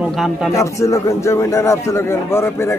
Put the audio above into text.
কাপছিল কেন জমিটা নাপছিল কেন বড় পীরের।